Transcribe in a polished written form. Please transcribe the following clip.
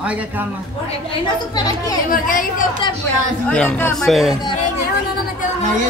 Oiga, cama. Porque no supera quién. ¿Por qué dice usted, pues? Yo no sé.